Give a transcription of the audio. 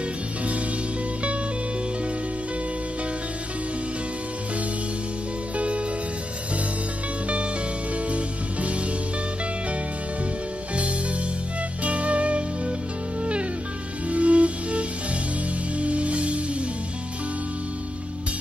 (no speech)